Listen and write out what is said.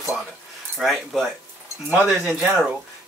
Father, right? But mothers in general.